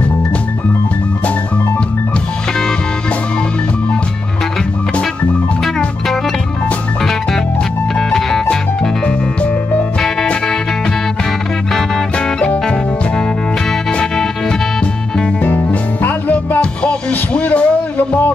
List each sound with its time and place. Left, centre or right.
8.1 s music: centre
11.7 s music: centre
15.7 s music: left